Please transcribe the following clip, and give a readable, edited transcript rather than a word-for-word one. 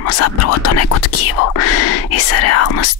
Zapravo to neko tkivo i sa realnosti.